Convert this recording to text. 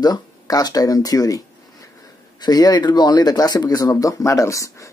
The cast iron theory. So here it will be only the classification of the metals.